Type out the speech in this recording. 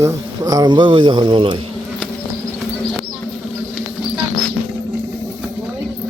আরম্ভ হয়ে যখন মনে হয়।